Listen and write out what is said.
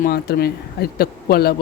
మాత్రమే. అతి తక్కువ.